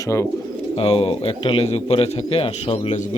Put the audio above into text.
সব একটা লেজ উপরে থাকে আর সব লেজগুলো।